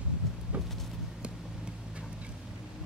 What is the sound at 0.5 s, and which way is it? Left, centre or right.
Vehicle, right.